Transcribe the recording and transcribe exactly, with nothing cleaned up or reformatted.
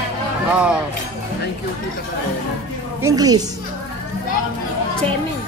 Oh. Thank you, Tita Karen. English. Chemi.